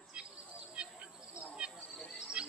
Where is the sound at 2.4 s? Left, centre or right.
Right.